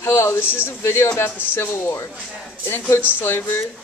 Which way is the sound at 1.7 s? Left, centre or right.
Left.